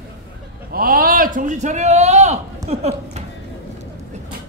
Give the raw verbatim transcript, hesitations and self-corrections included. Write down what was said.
아, 정신 차려!